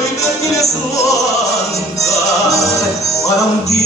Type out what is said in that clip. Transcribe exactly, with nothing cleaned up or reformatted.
Y tiene su andar para un.